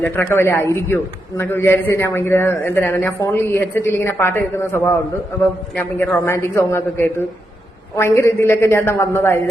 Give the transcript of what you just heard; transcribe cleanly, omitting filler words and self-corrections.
ലെറ്ററൊക്കെ വല്ല ആയിരിക്കുമോ എന്നൊക്കെ വിചാരിച്ച് ഞാൻ ഭയങ്കര എന്തിനാണ്, ഞാൻ ഫോണിൽ ഈ ഹെഡ്സെറ്റിൽ ഇങ്ങനെ പാട്ട് കേൾക്കുന്ന സ്വഭാവമുണ്ട്. അപ്പം ഞാൻ ഭയങ്കര റൊമാൻറ്റിക് സോങ് ഒക്കെ കേട്ട് ഭയങ്കര രീതിയിലൊക്കെ ഞാൻ വന്നതായിരുന്നു.